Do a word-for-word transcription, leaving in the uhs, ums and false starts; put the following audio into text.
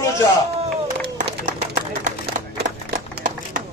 Già.